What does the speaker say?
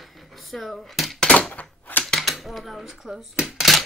So, well, that was close.